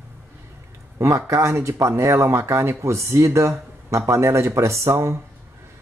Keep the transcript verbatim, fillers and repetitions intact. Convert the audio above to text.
Uma carne de panela, uma carne cozida na panela de pressão.